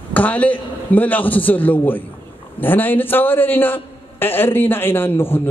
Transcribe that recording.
ካልእ መልእኽቲ ዘለዎ እዩ። ንሕና ኣይንጻወረን ኢና፣ ኣዐሪና ኢና እንኹንኖ።